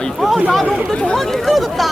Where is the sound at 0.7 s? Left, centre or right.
Left.